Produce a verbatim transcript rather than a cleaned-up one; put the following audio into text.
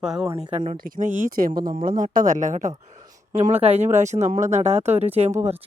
ഭാഗമാണ് ഈ കണ്ടുകൊണ്ടിരിക്കുന്നത്. ഈ ചേമ്പ് നമ്മൾ നട്ടതല്ല കേട്ടോ. നമ്മൾ കഴിഞ്ഞ പ്രാവശ്യം നമ്മൾ നടാത്ത ഒരു ചേമ്പ് പറിച്ച്.